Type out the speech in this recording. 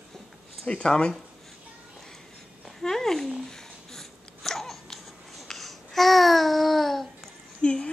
Hey, Tommy. Hi. Oh. Yeah.